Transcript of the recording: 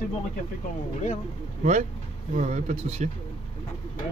Boire un café quand vous voulez. Hein. Ouais, pas de souci.